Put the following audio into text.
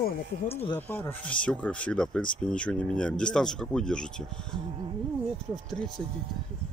Кукуруза, опарыш. Все как всегда, в принципе, ничего не меняем. Дистанцию какую держите? Ну, метров 30 где-то.